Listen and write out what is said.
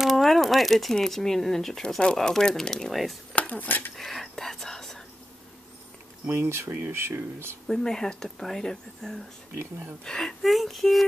I don't like the Teenage Mutant Ninja Turtles. I'll wear them anyways. I don't like. That's awesome. Wings for your shoes. We may have to fight over those. You can have them. Thank you.